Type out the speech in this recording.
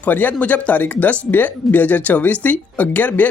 ફરિયાદ મુજબ તારીખ 10/2/2026થી 11/2.